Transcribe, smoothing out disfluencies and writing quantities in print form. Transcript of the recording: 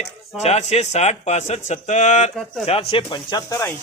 460, 65, 70, 475, 80.